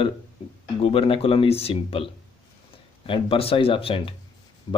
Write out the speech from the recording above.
Gubernaculum is simple and bursa is absent.